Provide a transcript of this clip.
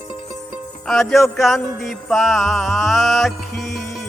আজও কান্দি পাখি।